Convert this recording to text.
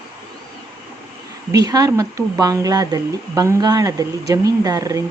ಬಿಹಾರ್ ಮತ್ತು ಬಂಗಾಳದಲ್ಲಿ ಜಮೀನ್ದಾರರಿಂದ.